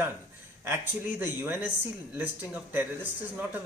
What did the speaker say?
Actually, the UNSC listing of terrorists is not a